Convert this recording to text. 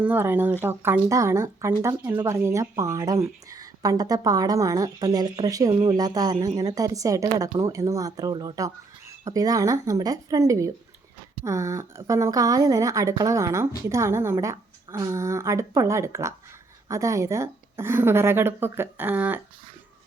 എന്ന് പറയുന്നത് കേട്ടോ. കണ്ടാണ്. കണ്ടം എന്ന് പറഞ്ഞു കഴിഞ്ഞാൽ പാടം, പണ്ടത്തെ പാടമാണ്. ഇപ്പം നെൽകൃഷിയൊന്നും ഇല്ലാത്ത കാരണം ഇങ്ങനെ തരിശായിട്ട് കിടക്കണു എന്ന് മാത്രമേ ഉള്ളൂ കേട്ടോ. അപ്പോൾ ഇതാണ് നമ്മുടെ ഫ്രണ്ട് വ്യൂ. അപ്പം നമുക്ക് ആദ്യം തന്നെ അടുക്കള കാണാം. ഇതാണ് നമ്മുടെ അടുപ്പുള്ള അടുക്കള, അതായത് വിറകടുപ്പൊക്കെ.